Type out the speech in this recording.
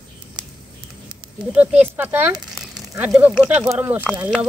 দুটো তেজপাতা, আর দেবো গোটা গরম মশলা।